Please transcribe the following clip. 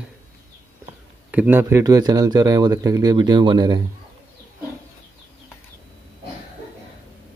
कितना free to air channel चल रहे हैं वो देखने के लिए वीडियो में बने रहें।